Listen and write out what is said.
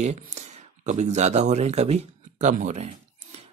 कभी ज़्यादा हो रहे हैं, कभी कम हो रहे हैं।